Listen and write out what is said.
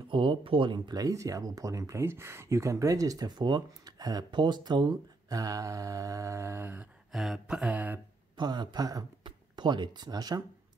Or polling place، یا بۆ polling place you can register for postal ballot. باشە.